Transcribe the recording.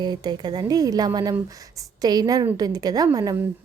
అవుతాయి కదండి. ఇలా మనం స్టెయినర్ ఉంటుంది కదా, మనం.